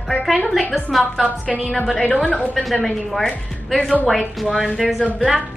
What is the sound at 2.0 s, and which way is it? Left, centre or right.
Speech, left.